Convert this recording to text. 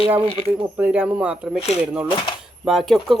Gram 30 gram മാത്രമേ വരുന്നുള്ളൂ. ബാക്കിയൊക്കെ.